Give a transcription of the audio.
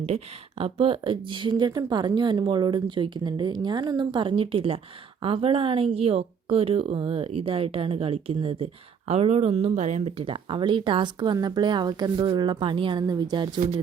അപ്പോൾ ജിഷൻ ചേട്ടൻ പറഞ്ഞു അനുമോളോടെന്ന് ചോദിക്കുന്നുണ്ട്. ഞാനൊന്നും പറഞ്ഞിട്ടില്ല, അവളാണെങ്കിൽ ഒക്കെ ഒരു ഇതായിട്ടാണ് കളിക്കുന്നത്, അവളോടൊന്നും പറയാൻ പറ്റില്ല. അവൾ ഈ ടാസ്ക് വന്നപ്പോഴേ അവൾക്കെന്തോ ഉള്ള പണിയാണെന്ന് വിചാരിച്ചുകൊണ്ടിരുന്നു.